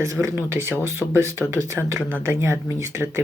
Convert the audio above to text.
Звернутися особисто до Центру надання адміністративних